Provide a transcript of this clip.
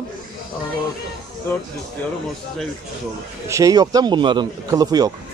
Ama 400 diyorum, o size 300 olur. Şey yok değil mi bunların? Kılıfı yok.